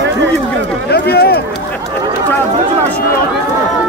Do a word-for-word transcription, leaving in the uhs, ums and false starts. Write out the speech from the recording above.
여기 여기 여기. 여기요. 자, 밀지 마시고요.